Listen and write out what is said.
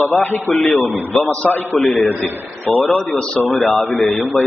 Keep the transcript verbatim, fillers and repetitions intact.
സബാഹി കുല്ലി യൗമിൻ വ മസാഇ കുല്ലി ലൈലത്തിൻ, ഓരോ ദിവസവും രാവിലെയും.